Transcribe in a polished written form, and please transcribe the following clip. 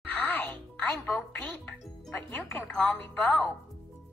Hi, I'm Bo Peep, but you can call me Bo.